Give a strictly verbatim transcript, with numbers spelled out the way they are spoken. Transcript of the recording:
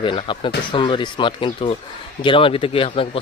না। আপনি তো সুন্দর, স্মার্ট, কিন্তু গ্রামের ভিতরে কি আপনাকে?